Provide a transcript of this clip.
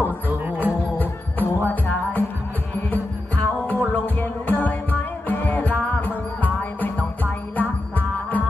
สู่ หัวใจ เอาลงเย็นเลยไหมเวลามึงตายไม่ต้องไปรักษา